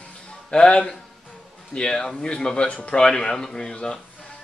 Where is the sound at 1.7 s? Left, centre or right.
Left.